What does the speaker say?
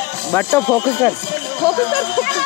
Batto focus कर। Focus कर।